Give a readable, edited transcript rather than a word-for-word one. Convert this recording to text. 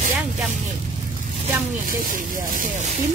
Giá 100.000. 100.000 cho chị khèo tím.